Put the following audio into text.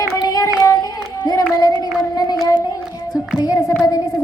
മണിയറയാകെ നിറമലരടി വർണ്ണനയാലേ Supriya രസപതിനി.